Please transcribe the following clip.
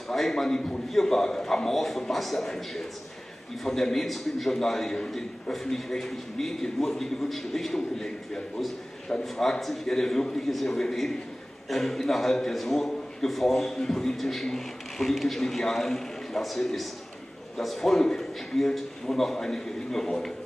Frei manipulierbare, amorphe Masse einschätzt, die von der Mainstream-Journalie und den öffentlich-rechtlichen Medien nur in die gewünschte Richtung gelenkt werden muss, dann fragt sich, wer der wirkliche Souverän innerhalb der so geformten politisch-medialen Klasse ist. Das Volk spielt nur noch eine geringe Rolle.